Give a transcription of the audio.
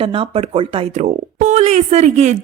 ಅನ್ನ ಪಡ್ಕೊಳ್ತಾ ಇದ್ರು. ಪೊಲೀಸರಿಗೆ.